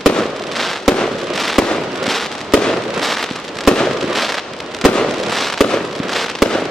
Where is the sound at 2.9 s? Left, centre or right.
Centre.